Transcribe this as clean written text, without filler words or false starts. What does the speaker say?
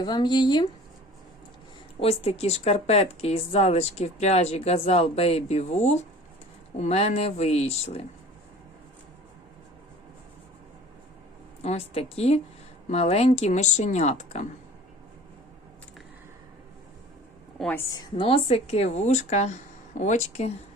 Вам її. Ось такі шкарпетки із залишків пряжі Gazzal Baby Wool у мене вийшли. Ось такі маленькі мишенятка. Ось носики, вушка, очки.